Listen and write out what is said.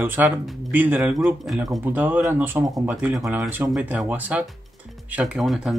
Usar Builderall Group en la computadora no somos compatibles con la versión beta de WhatsApp, ya que aún está en